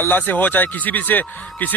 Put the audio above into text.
अल्लाह से हो, चाहे किसी भी से, किसी।